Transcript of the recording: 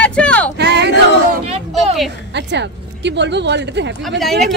আছো? হ্যাঁ, একদম। ওকে। আচ্ছা, কি বলবো বল, এটা তো হ্যাপি। আমি জানি না।